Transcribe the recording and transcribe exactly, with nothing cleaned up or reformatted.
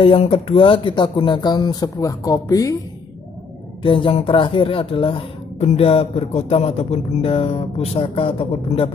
Yang kedua kita gunakan sebuah kopi. Dan yang terakhir adalah benda berkodam ataupun benda pusaka ataupun benda.